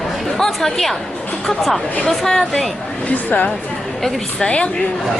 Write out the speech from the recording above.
자기야, 국화차 이거 사야 돼. 비싸. 여기 비싸요?